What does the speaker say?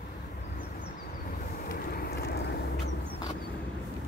(no speech)